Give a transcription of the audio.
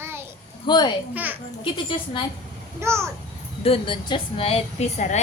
होय, किती चष्मा आहेत? दोन. दोन दोन चष्मा आहेत, पिसारा.